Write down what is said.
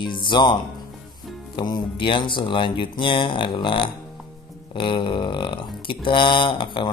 Zone. Kemudian selanjutnya adalah kita akan